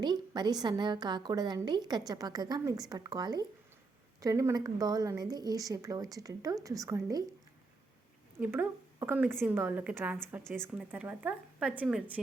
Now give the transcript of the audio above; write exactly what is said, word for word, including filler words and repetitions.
మరీ సన్నగా కాకూడదండి, కచ్చపక్కగా మిక్సీ పట్టుకోవాలి. చూడండి, మనకు బౌల్ అనేది ఈ షేప్లో వచ్చేటట్టు చూసుకోండి. ఇప్పుడు ఒక మిక్సింగ్ బౌల్లోకి ట్రాన్స్ఫర్ చేసుకున్న తర్వాత పచ్చిమిర్చి.